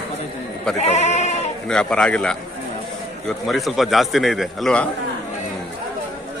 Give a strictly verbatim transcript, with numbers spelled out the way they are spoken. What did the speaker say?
ಇಪ್ಪತ್ತೈದು. ಇನ್ನು ವ್ಯಾಪಾರ ಆಗಿಲ್ಲ. ಇವತ್ತು ಮರಿ ಸ್ವಲ್ಪ ಜಾಸ್ತಿನೇ ಇದೆ ಅಲ್ವಾ? ಹ್ಮ್.